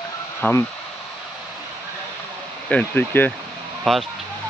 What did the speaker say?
हम एंट्री के फर्स्ट।